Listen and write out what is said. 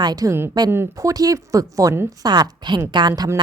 มายถึงเป็นผู้ที่ฝึกฝนศาสตร์แห่งการทำน